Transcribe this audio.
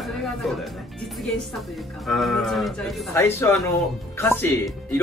それがそうだよね。実現したというか、めちゃめちゃ良かった。最初歌詞いろ